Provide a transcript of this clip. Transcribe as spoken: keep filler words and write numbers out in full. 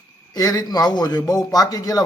એ રીતનો આવવો જોઈએ. બહુ પાકી ગયેલા.